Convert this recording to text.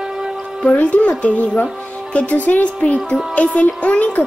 Por último te digo que tu ser espíritu es el único.